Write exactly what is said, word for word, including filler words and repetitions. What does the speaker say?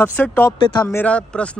सबसे टॉप पे था मेरा पर्सनल।